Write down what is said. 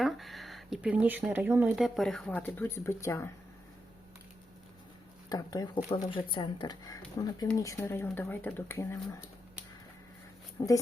І північний район, ну, йде перехват, ідуть збиття. Так, то я вхопила вже центр. Ну, на північний район давайте докинемо. Десь.